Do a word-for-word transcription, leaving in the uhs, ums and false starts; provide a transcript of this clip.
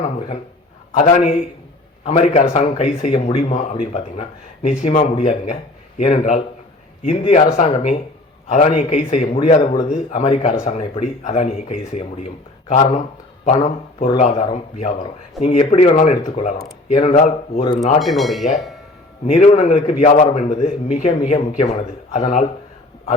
முருகன், அதானியை அமெரிக்க அரசாங்கம் கைது செய்ய முடியுமா அப்படின்னு பார்த்தீங்கன்னா நிச்சயமாக முடியாதுங்க. ஏனென்றால் இந்திய அரசாங்கமே அதானியை கைது செய்ய முடியாத பொழுது அமெரிக்க அரசாங்கம் எப்படி அதானியை கைது செய்ய முடியும்? காரணம் பணம், பொருளாதாரம், வியாபாரம். நீங்கள் எப்படி வேணாலும் எடுத்துக்கொள்ளலாம். ஏனென்றால் ஒரு நாட்டினுடைய நிறுவனங்களுக்கு வியாபாரம் என்பது மிக மிக முக்கியமானது. அதனால்.